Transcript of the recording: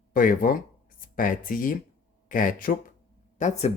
Пиво, спеції, кетчуп та цибуля.